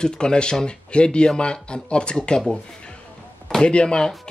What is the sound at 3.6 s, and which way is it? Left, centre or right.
Speech, centre.